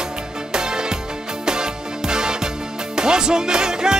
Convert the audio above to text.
O Sonde.